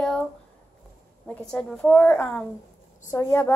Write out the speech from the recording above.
Like I said before, so yeah, bye.